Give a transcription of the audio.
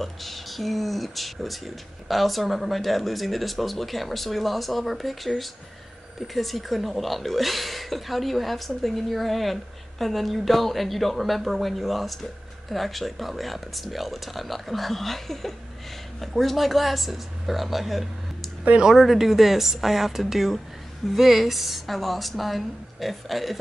Huge. It was huge. I also remember my dad losing the disposable camera, so we lost all of our pictures because he couldn't hold on to it. How do you have something in your hand and then you don't, and you don't remember when you lost it? It actually probably happens to me all the time, not gonna lie. Like, where's my glasses? They're on my head. But in order to do this, I have to do this. I lost mine. If